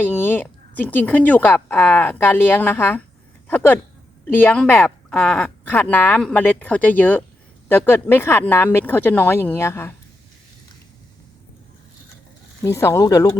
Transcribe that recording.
อย่างนี้จริงๆขึ้นอยู่กับการเลี้ยงนะคะ ถ้าเกิดเลี้ยงแบบ ขาดน้ำเมล็ดเขาจะเยอะ แต่เกิดไม่ขาดน้ำเม็ดเขาจะน้อยอย่างเงี้ยค่ะ มีสองลูกเดี๋ยวลูก